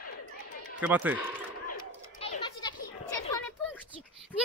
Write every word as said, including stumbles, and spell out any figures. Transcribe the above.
Chyba ty. Ej, macie taki czerwony punkcik.